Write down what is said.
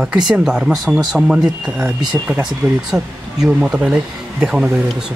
Christian धर्मसँग सम्बन्धित विषय प्रकाशित गरिएको छ। यो म तपाईँलाई देखाउन गइरहेको छु।